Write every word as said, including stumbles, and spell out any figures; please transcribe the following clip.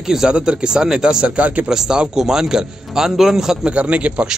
कि ज्यादातर किसान नेता सरकार के प्रस्ताव को मानकर आंदोलन खत्म करने के पक्ष।